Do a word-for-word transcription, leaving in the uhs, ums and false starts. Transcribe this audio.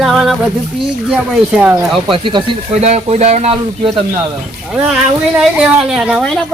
લાવવાના, બધું પી જ ગયા પૈસા હવે. હવે પછી કશી કોઈ દાડો કોઈ દાડો ના આલું રૂપિયો તમને હવે. હવે આવું નહીં લેવા લેવાના હવે.